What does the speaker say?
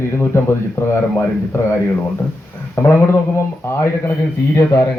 250 ചിത്രകാരന്മാരും ചിത്രകാരികളുമുണ്ട്. നമ്മളങ്ങോട്ട് നോക്കുമ്പം ആയിരക്കണക്കിന് സീരിയൽ താരങ്ങൾ.